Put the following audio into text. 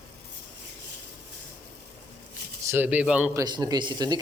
So iba-iba ang presyo guys ito. Hindi.